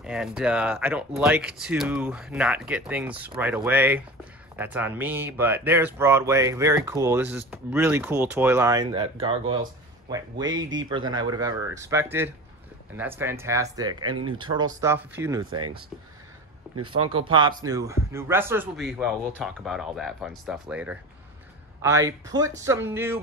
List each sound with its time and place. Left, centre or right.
0.0 s speech: centre
15.4 s speech: right
16.7 s speech: right
17.3 s speech: centre